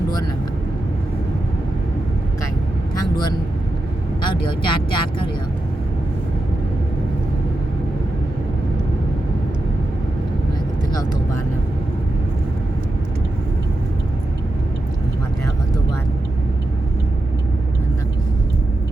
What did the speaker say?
ด่วนแล้วล่ะ ไกลทางด่วน เอาเดี๋ยวจาดจาดเขาเดียว ถึงเอาโตบานแล้ว หมดแล้วเอาโตบาน มันนัก